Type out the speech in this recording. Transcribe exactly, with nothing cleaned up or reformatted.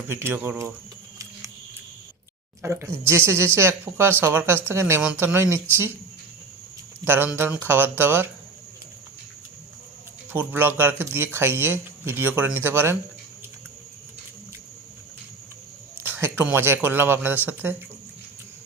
Video করব। যেসে যেসে এক প্রকার সবার কাছ থেকে নেমন্তন্নই নিচ্ছি। দারুণ দারুণ খাবার দাবার ফুড ব্লগারকে দিয়ে খাইয়ে ভিডিও করে নিতে পারেন। একটু মজা করলাম আপনাদের সাথে।